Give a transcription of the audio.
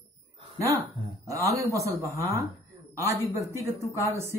ना, आगे बसल बा। हाँ, आज ई व्यक्ति के तू कहा।